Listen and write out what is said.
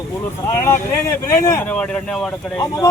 Gulur 1ನೇ ward, 2ನೇ ward ಕಡೆಯಿಂದ.